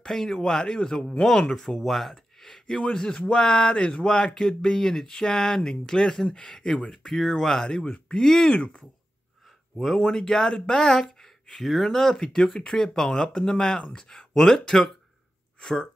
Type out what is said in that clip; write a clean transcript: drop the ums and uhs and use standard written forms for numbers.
Painted white. It was a wonderful white. It was as white as white could be, and it shined and glistened. It was pure white. It was beautiful. Well, when he got it back, sure enough, he took a trip on up in the mountains. Well, it took forever.